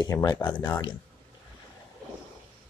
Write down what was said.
Him right by the noggin.